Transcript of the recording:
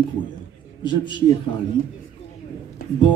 Dziękuję, że przyjechali, bo